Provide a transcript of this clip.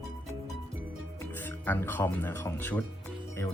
Uncom นะของชุด